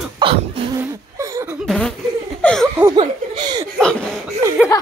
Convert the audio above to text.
Oh my.